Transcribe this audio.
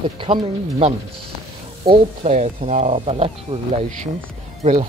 The coming months, all players in our bilateral relations will